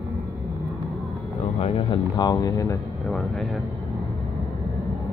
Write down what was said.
Không phải cái hình thon như thế này, các bạn thấy ha.